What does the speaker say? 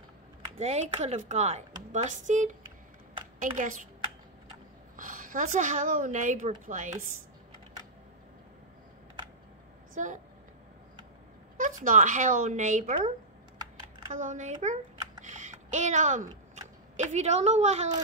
They could have got busted, and guess that's a Hello Neighbor place. Is that? That's not Hello Neighbor. Hello Neighbor. And if you don't know what Hello